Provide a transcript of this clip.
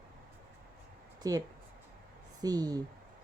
7 4